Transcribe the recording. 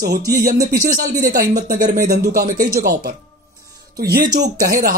होती है। ये हमने पिछले साल भी देखा हिम्मतनगर में, धंधुका में, कई जगहों पर। तो ये जो कह रहा